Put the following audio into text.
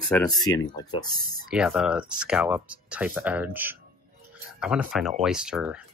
I didn't see any like this. Yeah, the scalloped type edge. I want to find an oyster.